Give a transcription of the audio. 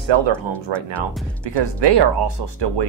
Sell their homes right now because they are also still waiting.